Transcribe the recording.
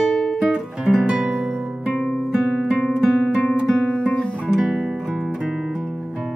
(no speech)